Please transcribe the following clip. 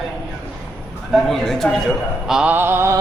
일본 왼쪽이죠. 아.